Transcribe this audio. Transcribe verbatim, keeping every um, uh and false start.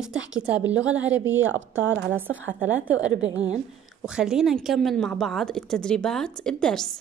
نفتح كتاب اللغة العربية أبطال على صفحة ثلاثة وأربعين، وخلينا نكمل مع بعض التدريبات الدرس.